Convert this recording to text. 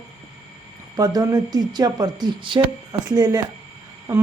पदोन्नतीच्या प्रतीक्षेत असलेल्या.